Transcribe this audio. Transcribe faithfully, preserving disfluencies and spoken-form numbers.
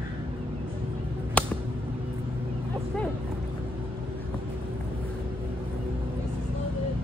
Nice.